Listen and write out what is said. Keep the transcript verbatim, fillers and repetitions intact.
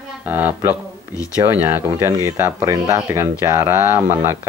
uh, blok hijaunya, kemudian kita perintah dengan cara menekan.